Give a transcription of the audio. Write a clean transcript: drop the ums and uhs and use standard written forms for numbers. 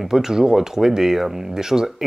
On peut toujours trouver des choses.